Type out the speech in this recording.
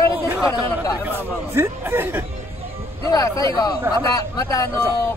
れてるからなのか。絶対。では最後、また。